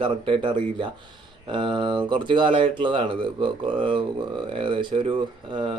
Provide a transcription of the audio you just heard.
കറക്റ്റായിട്ട് അറിയില്ല. കുറച്ച് കാലമായിട്ടുള്ളതാണിത്. ഇപ്പോൾ ഏകദേശം ഒരു